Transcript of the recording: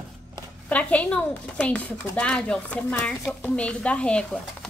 Pra quem não tem dificuldade, ó, você marca o meio da régua.